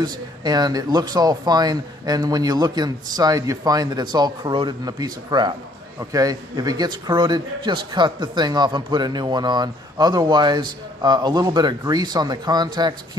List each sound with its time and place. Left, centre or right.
0.0 s speech: centre